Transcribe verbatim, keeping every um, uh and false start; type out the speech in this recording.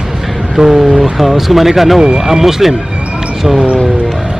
तो उसको मैंने कहा, "No, I am Muslim." So.